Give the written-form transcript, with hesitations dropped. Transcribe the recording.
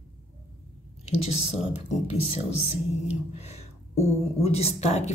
A gente sobe com o pincelzinho. O destaque